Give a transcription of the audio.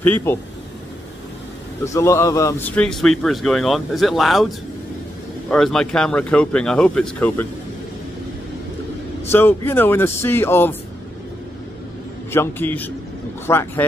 People. There's a lot of street sweepers going on. Is it loud? Or is my camera coping? I hope it's coping. So, you know, in a sea of junkies and crackheads.